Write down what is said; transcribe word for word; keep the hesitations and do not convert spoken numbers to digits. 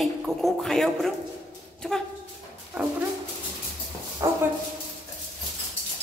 Koek, koek, ga je open doen? Doe maar. Open doen. Open.